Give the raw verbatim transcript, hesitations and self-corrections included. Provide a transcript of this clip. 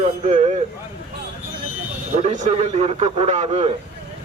வந்து குடிசைகள் இருக்கக்கூடாது.